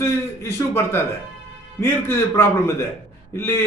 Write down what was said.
Issue ಬರ್ತಾ ಇದೆ, ನೀರು ಪ್ರಾಬ್ಲಮ್ ಇದೆ ಇಲ್ಲಿ.